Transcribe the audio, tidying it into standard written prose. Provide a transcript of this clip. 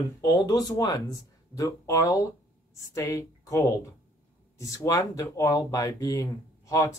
All those ones, the oil stay cold. This one, the oil by being hot.